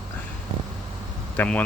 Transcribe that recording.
Temuan.